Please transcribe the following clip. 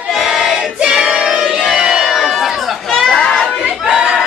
Birthday to you! Happy